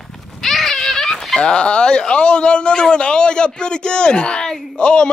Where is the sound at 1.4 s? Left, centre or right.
Centre.